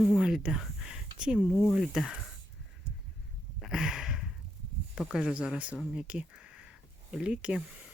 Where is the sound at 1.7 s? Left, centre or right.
Centre.